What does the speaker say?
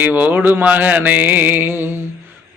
ஓடு மகனே.